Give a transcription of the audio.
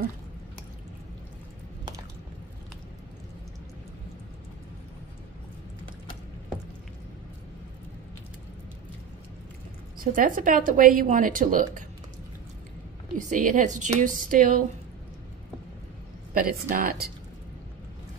So that's about the way you want it to look. You see it has juice still, but it's not.